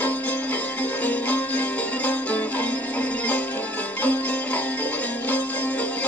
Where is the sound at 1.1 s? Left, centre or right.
Centre.